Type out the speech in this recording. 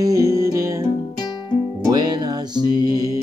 When I see.